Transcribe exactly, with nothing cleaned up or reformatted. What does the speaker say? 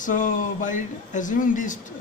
So by assuming this.